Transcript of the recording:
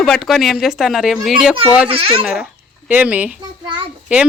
పట్టుకొని ఏం చేస్తున్నారు? ఏం వీడియో పోజ్ ఇస్తున్నారా? ఏమి? ఏం?